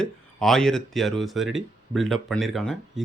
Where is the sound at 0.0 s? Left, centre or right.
Centre.